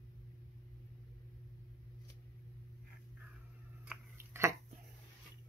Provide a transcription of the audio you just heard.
Cut.